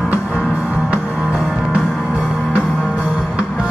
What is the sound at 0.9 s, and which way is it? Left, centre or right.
Music, right.